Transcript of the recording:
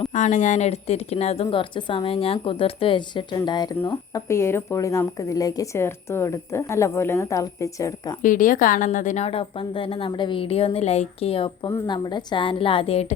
ആണ് ഞാൻ എടുത്തിരിക്കുന്നത്. അതും കുറച്ച് സമയം ഞാൻ കുതിർത്ത് വെച്ചിട്ടുണ്ടായിരുന്നു. അപ്പോൾ ഈ ഒരു പുളി നമുക്കിതിലേക്ക് ചേർത്ത് കൊടുത്ത് നല്ലപോലെ ഒന്ന് തിളപ്പിച്ചെടുക്കാം. വീഡിയോ കാണുന്നതിനോടൊപ്പം തന്നെ നമ്മുടെ വീഡിയോ ഒന്ന് ലൈക്ക് ചെയ്യുക. ഒപ്പം നമ്മുടെ ചാനൽ ആദ്യമായിട്ട്